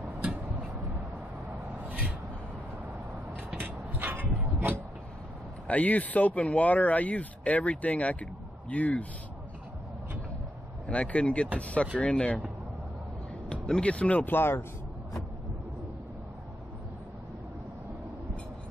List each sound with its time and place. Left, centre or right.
0.0 s tick-tock: right
1.9 s vehicle: right
3.5 s a sound: right
5.7 s speech: left
10.9 s speech: left
13.5 s speech: centre
14.2 s speech: left